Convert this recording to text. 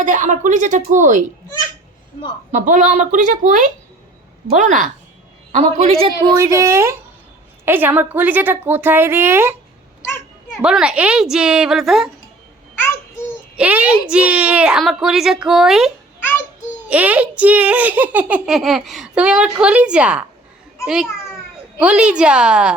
আমার কলিজাটা কই? মা বলো, আমার কলিজা কই? বলো না, আমার কলিজা কই রে? এই যে আমার কলিজাটা কোথায় রে? বলো না, এই যে, বলো তো, এই যে আমার কলিজা কই? এই যে তুমি আমার কলিজা, তুমি কলিজা।